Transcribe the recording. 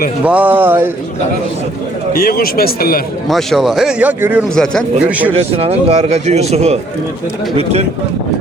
Vay. İyi kuş beslerler. Maşallah. Evet ya, görüyorum zaten. Görüşüyoruz. Koca Sinan'ın gargacı Yusuf'u. Bütün